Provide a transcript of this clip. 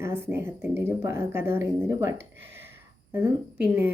ആ സ്നേഹത്തിന്റെ ഒരു കഥ പറയുന്നൊരു പാട്ട്. അതും പിന്നെ.